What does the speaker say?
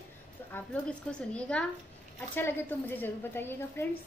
तो आप लोग इसको सुनिएगा, अच्छा लगे तो मुझे ज़रूर बताइएगा फ्रेंड्स।